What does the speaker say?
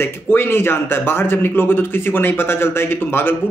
है, कोई नहीं जानता है। बाहर जब निकलोगे तो किसी को नहीं पता चलता है कि तुम भागलपुर।